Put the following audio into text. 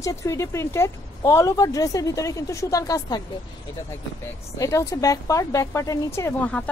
হচ্ছে 3D printed all over ড্রেসের ভিতরে কিন্তু সুতার কাজ থাকবে। এটা থাকবে ব্যাক সাইড। এটা হচ্ছে back part, back পার্টের নিচে এবং হাতা।